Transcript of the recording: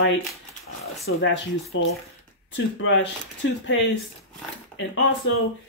So that's useful. Toothbrush, toothpaste, and also